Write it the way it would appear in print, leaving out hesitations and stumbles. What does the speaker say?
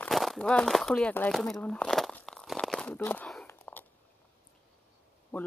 หรือว่าเขาเรียกอะไรก็ไม่รู้นะ ดู